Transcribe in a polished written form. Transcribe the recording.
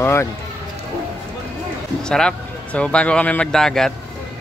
Sarap. So bago kami magdagat,